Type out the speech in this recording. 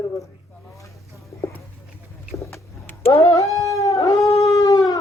बाळो.